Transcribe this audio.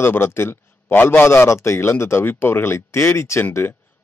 ராமநாதபுரத்தில் வாழ்வாதாரத்தை இழந்து தவிப்பவர்களை தேடிச் சென்று.